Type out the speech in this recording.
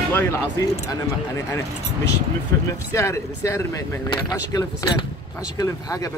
والله العظيم أنا مش في سعر، ما ينفعش اتكلم في سعر، ما ينفعش اتكلم في حاجة.